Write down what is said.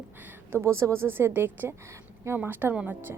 তো বসে বসে সে দেখছে, মাস্টার মনে হচ্ছে।